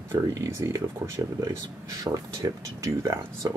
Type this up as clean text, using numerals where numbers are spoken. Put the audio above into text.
Very easy, and of course you have a nice sharp tip to do that. So